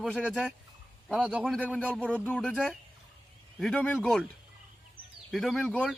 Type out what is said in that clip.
বসে গেছে, তারা যখনই দেখবেন যে অল্প রোদ্দুর উঠেছে, Ridomil gold.